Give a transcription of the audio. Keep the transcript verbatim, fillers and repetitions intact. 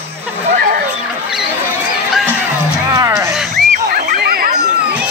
All right.